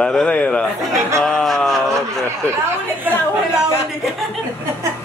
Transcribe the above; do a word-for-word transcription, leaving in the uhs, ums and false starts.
La heredera. Ah, ok. La única, la única.